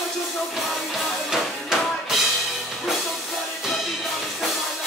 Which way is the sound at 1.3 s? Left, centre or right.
Centre.